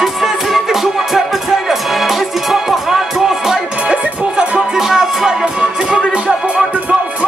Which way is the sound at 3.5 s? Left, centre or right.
Centre.